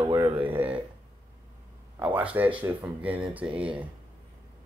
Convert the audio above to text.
Whatever they had. I watched that shit from beginning to end.